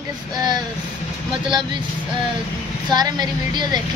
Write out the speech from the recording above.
मतलब सारे मेरी वीडियो देखें।